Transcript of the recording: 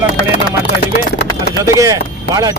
ಅರ್ಪಣೆಯನ್ನ ಮಾಡ್ತಾ ಇದ್ದೀವಿ. ಅದ್ರ ಜೊತೆಗೆ ಬಹಳ.